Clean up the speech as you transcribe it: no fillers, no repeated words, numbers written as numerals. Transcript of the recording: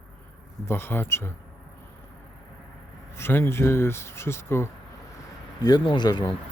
Wahacze. Wszędzie jest wszystko. Jedną rzecz wam.